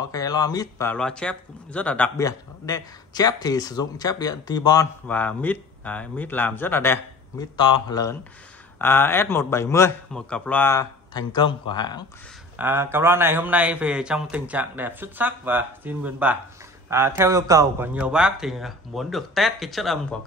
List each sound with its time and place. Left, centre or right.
0.1 s speech: centre
12.5 s a man's voice: centre